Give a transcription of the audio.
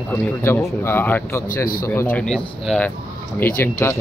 যাব। আর একটা হচ্ছে সোহো চাইনিজ, এই যে একটা।